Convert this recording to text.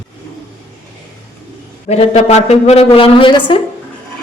ব্যাটারটা পারফেক্টভাবে গোলানো হয়ে গেছে।